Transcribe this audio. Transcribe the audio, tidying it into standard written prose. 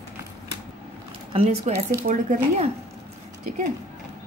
हमने इसको ऐसे फोल्ड कर लिया, ठीक है।